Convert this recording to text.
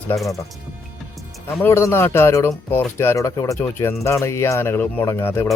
മനസ്സിലാക്കണം കേട്ടോ. നമ്മളിവിടുത്തെ നാട്ടുകാരോടും ഫോറസ്റ്റുകാരോടൊക്കെ ഇവിടെ ചോദിച്ചു, എന്താണ് ഈ ആനകൾ മുടങ്ങാതെ ഇവിടെ